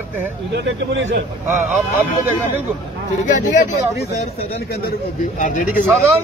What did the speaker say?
करते हैं। इधर देख के बोलिए सर। हाँ, आप ही को देखना है, बिल्कुल। ठीक है, ठीक है। सर, सदन के अंदर आरजेडी के सदन।